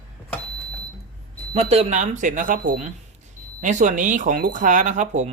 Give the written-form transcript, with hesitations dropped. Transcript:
เมื่อเติมน้ำเสร็จนะครับผม ในส่วนนี้ของลูกค้านะครับผม